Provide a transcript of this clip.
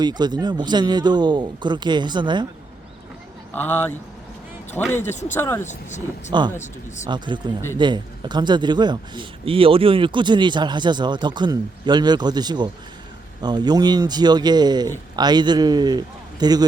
있거든요. 목사님도 그렇게 했었나요? 아, 전에 이제 순찰하셨듯이 진행하신 적이 있어요. 아, 그랬군요. 네. 네, 감사드리고요. 이 어려운 일 꾸준히 잘 하셔서 더 큰 열매를 거두시고 용인 지역의 아이들을 데리고.